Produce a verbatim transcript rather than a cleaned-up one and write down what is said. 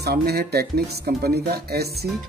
सामने है techniques company का एस सी।